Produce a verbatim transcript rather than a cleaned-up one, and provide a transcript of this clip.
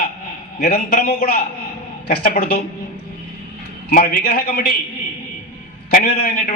నిరంతరము కూడా కష్టపడుతూ మన విగ్రహ కమిటీ కన్వీనర్ అయినటువంటి.